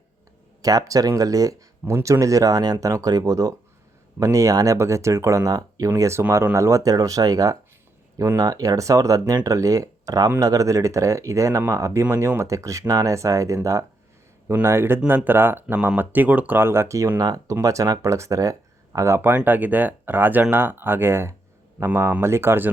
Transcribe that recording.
ಕ್ಯಾಪ್ಚರಿಂಗಲ್ಲಿ ಮುಂಚೂಣಿಲಿರೋ ಆನೆ ಅಂತಲೂ ಕರಿಬೋದು. ಬನ್ನಿ, ಈ ಆನೆ ಬಗ್ಗೆ ತಿಳ್ಕೊಳ್ಳೋಣ. ಇವನಿಗೆ ಸುಮಾರು 42 ವರ್ಷ ಈಗ. ಇವನ್ನ 2018ರಲ್ಲಿ ರಾಮನಗರದಲ್ಲಿ ಹಿಡಿತಾರೆ. ಇದೇ ನಮ್ಮ ಅಭಿಮನ್ಯು ಮತ್ತು ಕೃಷ್ಣ ಆನೆ ಸಹಾಯದಿಂದ. ಇವನ್ನ ಹಿಡಿದ ನಂತರ ನಮ್ಮ ಮತ್ತಿಗೋಡು ಕ್ರಾಲ್ಗೆ ಹಾಕಿ ಇವನ್ನ ತುಂಬ ಚೆನ್ನಾಗಿ ಪಳಗಿಸ್ತಾರೆ. ಆಗ ಅಪಾಯಿಂಟ್ ಆಗಿದೆ ರಾಜಣ್ಣ ಹಾಗೆ ನಮ್ಮ ಮಲ್ಲಿಕಾರ್ಜುನ್.